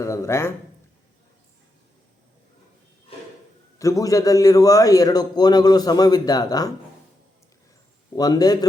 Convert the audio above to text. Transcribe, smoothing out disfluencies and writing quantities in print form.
ಅಂದರೆ, ತ್ರಿಭುಜದಲ್ಲಿರುವ ಎರಡು ಕೋನಗಳು ಸಮವಿದ್ದಾಗ ಒಂದೇ.